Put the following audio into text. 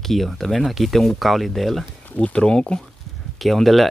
Aqui, ó, tá vendo? Aqui tem o caule dela, o tronco, que é onde ela